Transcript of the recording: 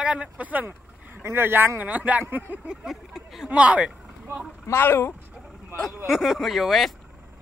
Kan pesen. Ini lho yang ngono ndang. Mau we. Malu. Malu. Ya wes.